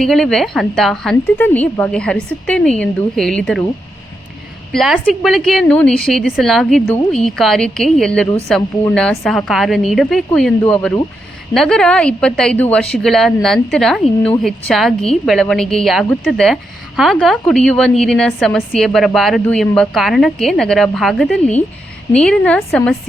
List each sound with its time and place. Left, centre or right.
0.0 s a woman's voice: centre
4.7 s a woman's voice: centre